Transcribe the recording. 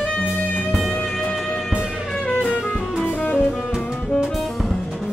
(no speech)